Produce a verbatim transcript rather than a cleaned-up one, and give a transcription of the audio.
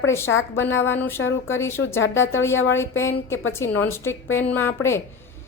આપણે શાક બનાવવાનું શરૂ કરીશું. જાડા તળિયાવાળી પેન કે પછી નોનસ્ટિક પેનમાં આપણે.